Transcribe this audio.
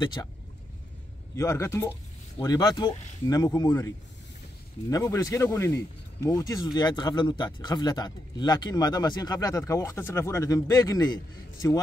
Dacha. Yoo argatmo wali baatmo nama kumunari. Nama obboleessi keenya kunini mootii sun yaad ghafla nu taate, ghafla taate. Laakiin maadaama isin ghafla taate ka waqta sirra fuudhan hin beekne.